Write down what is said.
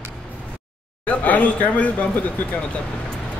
I don't know whose camera it is, but I'm gonna put the cookie on the top of the camera.